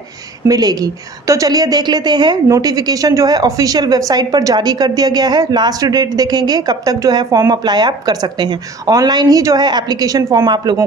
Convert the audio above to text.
मिलेगी। तो चलिए देख लेते हैं, नोटिफिकेशन जो है ऑफिशियल वेबसाइट पर जारी कर दिया गया है। लास्ट डेट देखेंगे कब तक जो है फॉर्म अप्लाई आप कर सकते हैं। ऑनलाइन ही जो है एप्लीकेशन फॉर्म आप लोगों